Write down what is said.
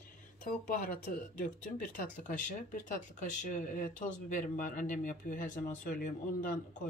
Tavuk baharatı döktüm. Bir tatlı kaşığı. Bir tatlı kaşığı toz biberim var. Annem yapıyor, her zaman söylüyorum. Ondan koydum.